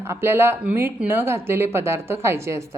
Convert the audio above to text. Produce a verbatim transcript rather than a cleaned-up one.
आपल्याला मीठ न घातलेले पदार्थ खायचे असतात.